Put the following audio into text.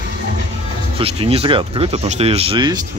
Слушайте, не зря открыто, потому что есть жизнь.